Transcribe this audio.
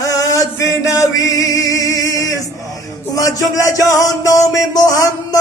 بنویس و جمله جهان نام محمد.